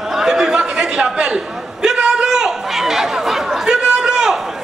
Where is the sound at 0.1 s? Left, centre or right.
Centre.